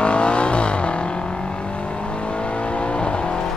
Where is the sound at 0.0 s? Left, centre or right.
Left.